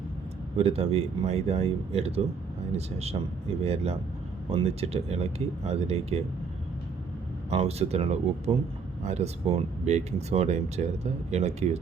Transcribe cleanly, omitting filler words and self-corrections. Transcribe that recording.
ഒരു തവി മൈദയും എടുത്തു. അതിനുശേഷം ഇവയെല്ലാം ഒന്നിച്ചിട്ട് ഇളക്കി അതിലേക്ക് ആവശ്യത്തിനുള്ള ഉപ്പും അര സ്പൂൺ ബേക്കിംഗ് സോഡയും ചേർത്ത് ഇളക്കി വെച്ചു.